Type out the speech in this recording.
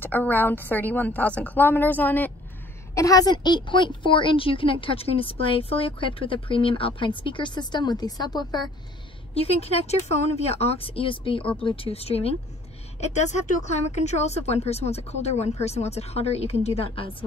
Around 31,000 kilometers on it. It has an 8.4-inch Uconnect touchscreen display, fully equipped with a premium Alpine speaker system with a subwoofer. You can connect your phone via aux, USB, or Bluetooth streaming. It does have dual climate control, so if one person wants it colder, one person wants it hotter, you can do that as